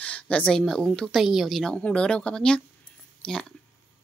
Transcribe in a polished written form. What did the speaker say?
Dạ dày mà uống thuốc tây nhiều thì nó cũng không đỡ đâu các bác nhé. Dạ.